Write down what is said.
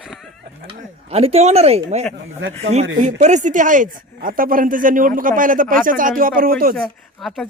आणि ते होणार आहे. ही परिस्थिती आहेच. आतापर्यंत ज्या निवडणुका पाहिल्या तर पैशाचा अतिवापर होतोच. आता.